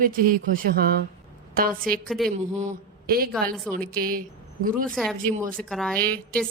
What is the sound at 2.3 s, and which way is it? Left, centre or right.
A man's voice, right.